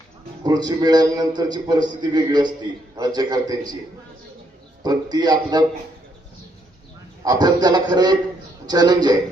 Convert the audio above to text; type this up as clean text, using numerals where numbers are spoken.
खुर्ची मिळाल्यानंतरची परिस्थिती वेगळी असती राज्यकर्त्यांची, पण ती आपण त्याला खरं एक चॅलेंज आहे.